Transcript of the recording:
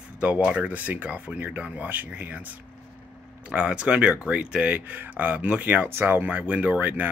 the water, the sink off when you're done washing your hands. It's going to be a great day. I'm looking outside my window right now.